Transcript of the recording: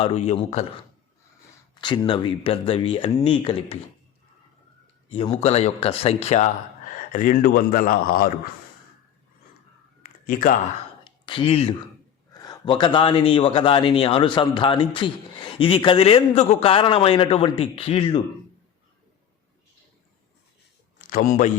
ఎముకలు, చిన్నవి పెద్దవి అన్నీ కలిపి ఎముకల యొక్క సంఖ్య 206. ఇక కీళ్ళు ఒకదానిని ఒకదానిని అనుసంధానించి ఇది కదిలేందుకు కారణమైనటువంటి కీళ్ళు 90.